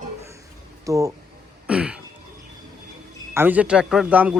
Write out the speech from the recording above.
তো আমি যে ট্র্যাক্টরের দামগুলো